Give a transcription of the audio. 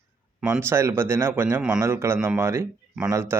மண் சாயில் பார்த்திங்கன்னா கொஞ்சம் மணல் கலந்த மாதிரி மணல்.